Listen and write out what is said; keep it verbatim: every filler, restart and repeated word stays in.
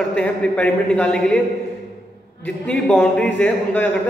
करते हैं पेरीमीटर निकालने के लिए, जितनी भी बाउंड्रीज है उनका क्या करते हैं?